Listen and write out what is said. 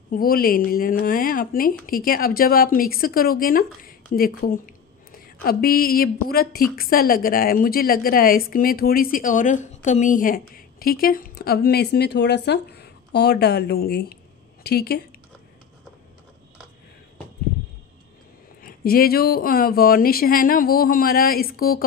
वो ले लेना है आपने, ठीक है। अब जब आप मिक्स करोगे ना, देखो अभी ये पूरा थिक सा लग रहा है, मुझे लग रहा है इसमें थोड़ी सी और कमी है, ठीक है। अब मैं इसमें थोड़ा सा और डाल लूँगी, ठीक है। ये जो वार्निश है ना वो हमारा इसको